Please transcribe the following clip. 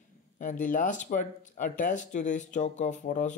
And the last part attached to the stalk of